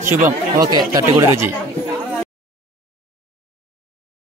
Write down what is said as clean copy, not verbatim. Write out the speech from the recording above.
ശുഭം. Okay, തട്ടിക്കൂടി രുചി.